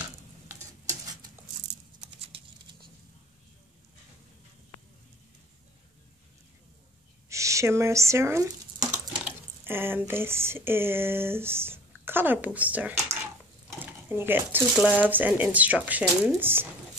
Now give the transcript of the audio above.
Shimmer Serum, and this is Color Booster. And you get two gloves and instructions.